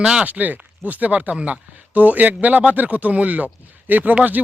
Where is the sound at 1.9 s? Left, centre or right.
Right.